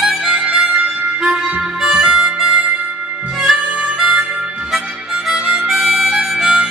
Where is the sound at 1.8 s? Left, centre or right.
Centre.